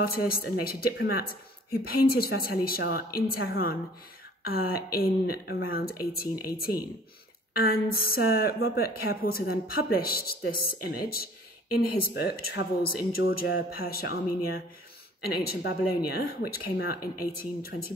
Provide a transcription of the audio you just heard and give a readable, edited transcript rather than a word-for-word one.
Artist and later diplomat who painted Fath Ali Shah in Tehran in around 1818. And Sir Robert Ker Porter then published this image in his book, Travels in Georgia, Persia, Armenia and Ancient Babylonia, which came out in 1821.